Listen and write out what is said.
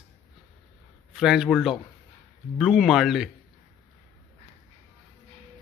French bulldog, blue Marley.